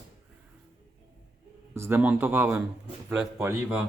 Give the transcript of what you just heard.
Zdemontowałem wlew paliwa.